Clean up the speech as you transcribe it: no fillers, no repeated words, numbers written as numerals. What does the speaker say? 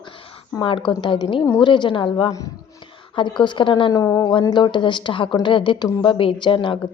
ಮಾಡ್ಕೊತಾ ಇದ್ದೀನಿ. ಮೂರೇ ಜನ ಅಲ್ವಾ, ಅದಕ್ಕೋಸ್ಕರ ನಾನು ಒಂದು ಲೋಟದಷ್ಟು ಹಾಕ್ಕೊಂಡ್ರೆ ಅದೇ ತುಂಬ ಬೇಜಾನಾಗುತ್ತೆ.